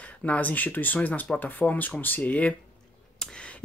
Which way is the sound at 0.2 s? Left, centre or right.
Left.